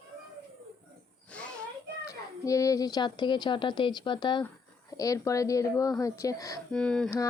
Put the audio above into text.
দিয়ে দিয়েছি 4 থেকে 6টা তেজপাতা। এরপরে দিয়ে দেবো হচ্ছে।